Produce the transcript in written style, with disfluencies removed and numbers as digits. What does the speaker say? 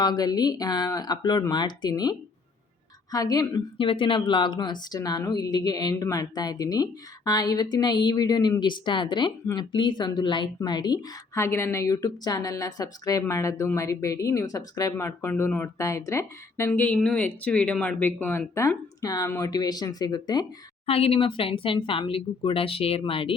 ವ್ಲಾಗಲ್ಲಿ ಅಪ್ಲೋಡ್ ಮಾಡ್ತೀನಿ. ಹಾಗೆ ಇವತ್ತಿನ ವ್ಲಾಗ್ನೂ ಅಷ್ಟೇ ನಾನು ಇಲ್ಲಿಗೆ ಎಂಡ್ ಮಾಡ್ತಾ ಇದ್ದೀನಿ. ಇವತ್ತಿನ ಈ ವಿಡಿಯೋ ನಿಮ್ಗೆ ಇಷ್ಟ ಆದರೆ ಪ್ಲೀಸ್ ಒಂದು ಲೈಕ್ ಮಾಡಿ. ಹಾಗೆ ನನ್ನ ಯೂಟ್ಯೂಬ್ ಚಾನಲ್ನ ಸಬ್ಸ್ಕ್ರೈಬ್ ಮಾಡೋದು ಮರಿಬೇಡಿ. ನೀವು ಸಬ್ಸ್ಕ್ರೈಬ್ ಮಾಡಿಕೊಂಡು ನೋಡ್ತಾ ಇದ್ದರೆ ನನಗೆ ಇನ್ನೂ ಹೆಚ್ಚು ವಿಡಿಯೋ ಮಾಡಬೇಕು ಅಂತ ಮೋಟಿವೇಶನ್ ಸಿಗುತ್ತೆ. ಹಾಗೆ ನಿಮ್ಮ ಫ್ರೆಂಡ್ಸ್ ಆ್ಯಂಡ್ ಫ್ಯಾಮಿಲಿಗೂ ಕೂಡ ಶೇರ್ ಮಾಡಿ.